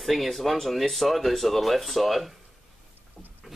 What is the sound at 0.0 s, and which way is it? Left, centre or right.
Speech, centre.